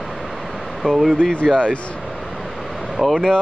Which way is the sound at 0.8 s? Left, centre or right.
Left.